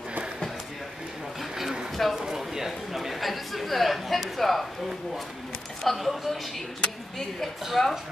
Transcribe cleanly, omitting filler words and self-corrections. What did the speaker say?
So, this is a hip throw. It's called ogoshi, which means big hip throw.